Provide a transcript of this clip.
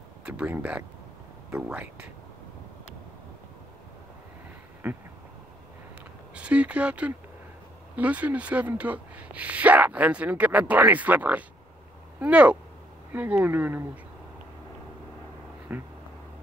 To bring back the right. See, Captain? Listen to Seven talk. Shut up, Henson, and get my bunny slippers. No, I'm not going to anymore.